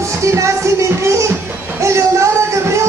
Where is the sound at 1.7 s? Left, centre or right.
Right.